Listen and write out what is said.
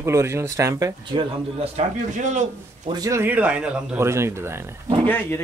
बिल्कुल original stamp है जी अल्हम्दुलिल्लाह। स्टैम्प भी ओरिजिनल ही डिज़ाइन है अल्हम्दुलिल्लाह, ओरिजिनल डिज़ाइन है, ठीक है। ये।